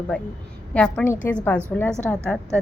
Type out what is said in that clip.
या पण इथेच बाजूलाच राहतात. तर.